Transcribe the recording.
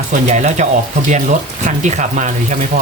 ส่วนใหญ่แล้วจะออกทะเบียนรถคันที่ขับมาเลยใช่ไหมพ่อ?